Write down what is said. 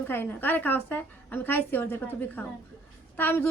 খাই না। আরে খাওয়াচ্ছে, আমি খাইছি অর্ধেক, তুমি খাও। তা আমি।